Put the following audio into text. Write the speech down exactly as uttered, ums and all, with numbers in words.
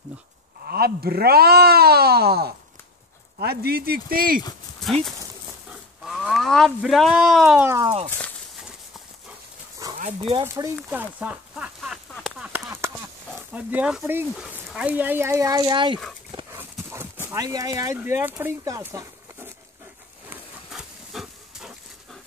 Ja, bra! Er du dyktig? Hit. Ja, bra! Ja, du er flink, altså. Ja, du er flink. Ei, ei, ei, ei, ei. Ei, ei, ei, du er flink, altså.